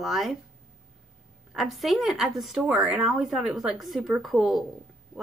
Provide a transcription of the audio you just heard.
Life. I've seen it at the store and I always thought it was like super cool.